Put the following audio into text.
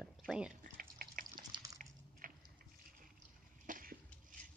Plant.